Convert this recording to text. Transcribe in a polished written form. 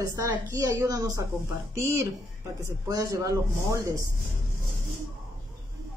Estar aquí, ayúdanos a compartir para que se pueda llevar los moldes.